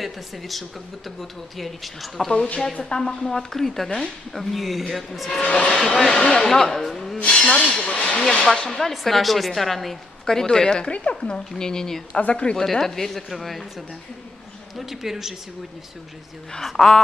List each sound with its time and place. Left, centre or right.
0.0 s a woman's voice: centre
2.3 s speech: left
2.8 s a woman's voice: centre
5.5 s a woman's voice: centre
7.2 s a sound: left
7.5 s speech: centre
7.8 s hiss: left
8.3 s speech: left
8.6 s a woman's voice: centre
14.8 s a man's voice: centre
16.6 s a woman's voice: centre